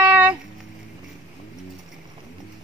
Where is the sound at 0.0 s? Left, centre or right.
Centre.